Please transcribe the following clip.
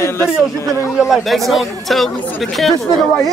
Videos you've been in your life. They gonna tell the camera. This nigga right here.